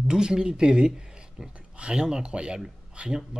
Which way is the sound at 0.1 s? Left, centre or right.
Right.